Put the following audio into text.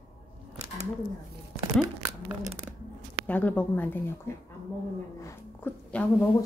안 먹으면 안 돼요. 응? 안 먹으면. 약을 먹으면 안 되냐고요? 안 먹으면. 그 약을 먹어.